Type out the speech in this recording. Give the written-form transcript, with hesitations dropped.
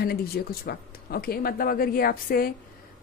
रहने दीजिए कुछ वक्त। ओके, मतलब अगर ये आपसे